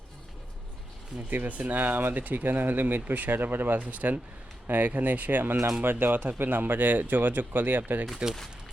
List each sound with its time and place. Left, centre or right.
1.3 s speech: right
3.8 s speech: right
4.6 s speech: right
5.8 s speech: right
8.0 s speech: centre